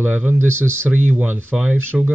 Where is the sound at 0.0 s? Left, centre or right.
Right.